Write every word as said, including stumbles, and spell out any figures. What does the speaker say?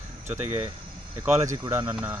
ಜೊತೆಗೆ ಎಕಾಲಜಿ ಕೂಡ ನನ್ನ.